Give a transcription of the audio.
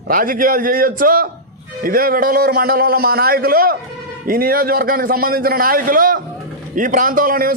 రాజకీయాలు చేయొచ్చు. ఇదే విడవలూరు మండలంలో మా నాయకులు, ఈ నియోజకవర్గానికి సంబంధించిన నాయకులు, ఈ ప్రాంతంలో.